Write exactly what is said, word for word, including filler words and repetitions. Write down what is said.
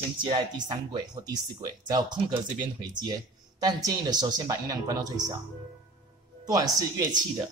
先接在第三轨或第四轨，只要有空格这边回接。但建议的时候，先把音量关到最小，不管是乐器的。